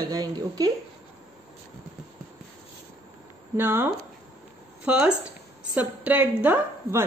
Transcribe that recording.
लगाएंगे। Okay, now first subtract the 1.